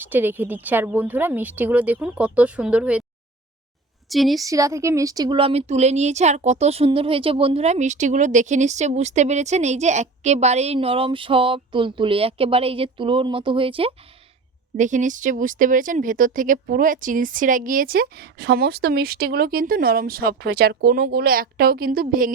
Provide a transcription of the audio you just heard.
রেখে দিচ্ছি। আর বন্ধুরা, মিষ্টিগুলো দেখুন কত সুন্দর হয়ে চিনির শিরা থেকে মিষ্টিগুলো আমি তুলে নিয়েছি, আর কত সুন্দর হয়েছে বন্ধুরা মিষ্টিগুলো দেখে নিশ্চয়ই বুঝতে পেরেছেন। এই যে একেবারেই নরম সব তুলতুলে, একেবারে এই যে তুলোর মতো হয়েছে, দেখে নিশ্চয়ই বুঝতে পেরেছেন। ভেতর থেকে পুরো চিনির শিরা গিয়েছে, সমস্ত মিষ্টিগুলো কিন্তু নরম সফট হয়েছে, আর কোনোগুলো একটাও কিন্তু ভেঙে।